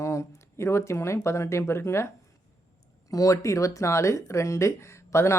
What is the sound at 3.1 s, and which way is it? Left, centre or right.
Speech, left.